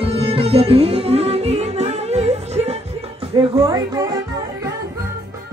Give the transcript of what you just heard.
Γιατί αν είναι αλήθεια, εγώ είμαι ένα.